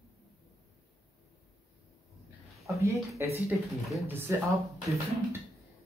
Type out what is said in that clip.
अब ये एक ऐसी टेक्निक है जिससे आप डिफरेंट